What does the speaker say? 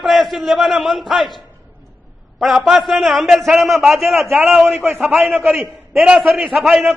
પ્રાયશ્ચિત લેવાના મન થાય છે, પણ અપાસરા અને આંબેલશાળામાં બાજેલા જાળાઓની કોઈ સફાઈ ન કરી, દેરાસરની સફાઈ ન.